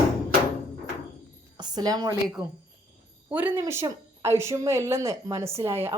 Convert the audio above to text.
അസ്സലാമു അലൈക്കും. ഒരു നിമിഷം ഐഷുമ്മയല്ലെന്ന് മനസ്സിലായ.